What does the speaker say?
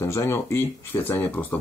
Stężeniu i świecenie prosto.